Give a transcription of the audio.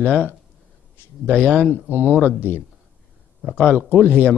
إلى بيان أمور الدين، فقال: قل هي.